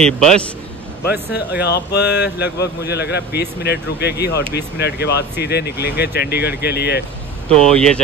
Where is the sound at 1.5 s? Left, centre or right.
Left.